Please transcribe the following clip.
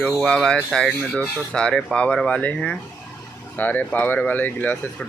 जो हुआ हुआ है साइड में दोस्तों, सारे पावर वाले हैं, सारे पावर वाले गिलासेस को।